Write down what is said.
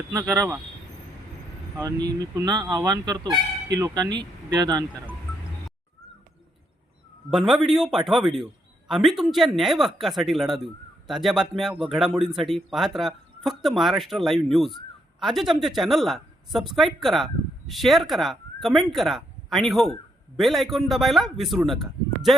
प्रयत्न करावा आणि मी पुन्हा आवाहन करतो की लोकांनी देहदान करावं. बनवा व्हिडिओ, पाठवा व्हिडिओ. आम्ही तुमच्या न्याय व हक्कासाठी लढा देऊ. ताज्या बातम्या व घडामोडींसाठी पाहत राहा फक्त महाराष्ट्र लाईव्ह न्यूज. आजच आमच्या चॅनलला सबस्क्राईब करा, शेअर करा, कमेंट करा आणि हो, बेल आयकॉन दबायला विसरू नका. जय.